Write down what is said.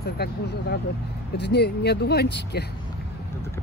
Как бы уже надо. Это же не одуванчики. Это.